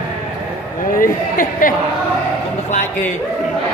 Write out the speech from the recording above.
កុំទៅខ្លាចគេ។